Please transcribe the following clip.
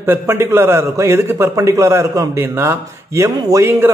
பெர்பெண்டிகுலரா இருக்கும். எதுக்கு பெர்பெண்டிகுலரா இருக்கும் அப்படின்னா MYங்கிற